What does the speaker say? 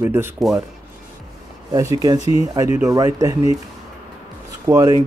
With the squat. As you can see, I do the right technique, squatting.